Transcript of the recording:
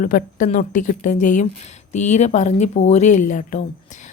പെട്ടെന്ന് ഒട്ടി കിട്ടുകയും ചെയ്യും, തീരെ പറഞ്ഞ് പോരുകയില്ല കേട്ടോ.